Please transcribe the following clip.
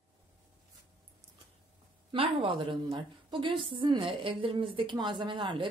Merhabalar hanımlar. Bugün sizinle evlerimizdeki malzemelerle